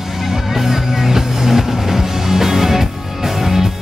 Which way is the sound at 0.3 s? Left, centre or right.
Centre.